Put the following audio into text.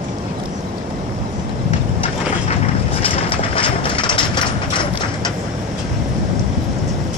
(no speech)